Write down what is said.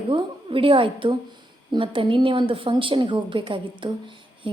Video ಆಯಿತು. ಮತ್ತು ನಿನ್ನೆ ಒಂದು ಫಂಕ್ಷನ್ಗೆ ಹೋಗಬೇಕಾಗಿತ್ತು.